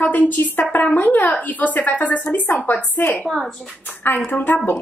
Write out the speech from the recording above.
O dentista pra amanhã e você vai fazer a sua lição, pode ser? Pode. Ah, então tá bom.